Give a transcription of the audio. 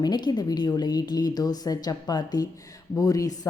இன்னைக்கு இந்த வீடியோவில் இட்லி, தோசை, சப்பாத்தி, பூரி,